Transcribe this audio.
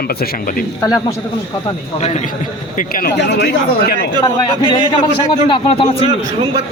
ক্যাম্পাসের সাংবাদিক। তাহলে আপনার সাথে কোনো কথা নেই। কেন কেন? আরে ভাই, আপনি রেলওয়ে ক্যাম্পাসের সাংবাদিক না, আপনারা তো আমার চিনি।